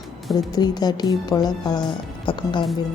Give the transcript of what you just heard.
ஒரு 3:30 போல் பக்கம் கிளம்பியிருந்தோம்.